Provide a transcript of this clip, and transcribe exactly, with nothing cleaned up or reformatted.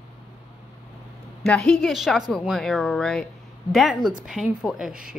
Now he gets shots with one arrow, right? That looks painful as shit.